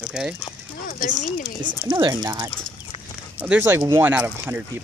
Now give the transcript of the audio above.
Okay? No, they're mean to me. No, they're not. There's like 1 out of 100 people.